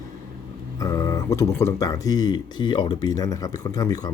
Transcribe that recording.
วัตถุมงคลต่างๆที่ออกในปีนั้นนะครับเป็นค่อนข้างมีความ